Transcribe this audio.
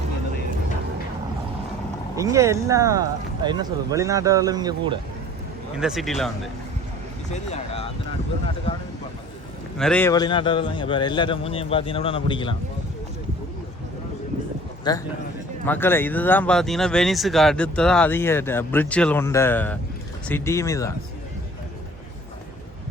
இங்கே எல்லா என்ன சொல்றது, வெளிநாட்டார்களும் இங்கே கூட இந்த சிட்டியில் வந்து. நிறைய வெளிநாட்டார்கள் இங்கே. வேறு எல்லாரும் மூஞ்சியும் பார்த்தீங்கன்னா கூட நான் பிடிக்கலாம். மக்களை, இதுதான் பார்த்தீங்கன்னா வெனிஸுக்கு அடுத்ததாக அதிக பிரிட்ஜுகள் கொண்ட சிட்டியும் இதுதான்.